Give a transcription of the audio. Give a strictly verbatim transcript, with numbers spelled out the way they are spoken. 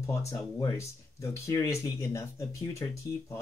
Pots are worse, though curiously enough a pewter teapot.